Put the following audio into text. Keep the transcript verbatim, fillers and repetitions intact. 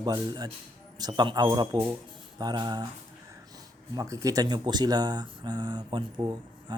At sa pang-aura po para makikita nyo po sila uh, kwan po.